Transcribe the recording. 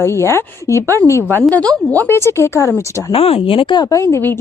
பையன் இப்ப நீ வந்ததும் உன் பேச்சு கேட்க ஆரம்பிச்சிட்டானா, எனக்கு அப்ப இந்த வீட்டுல.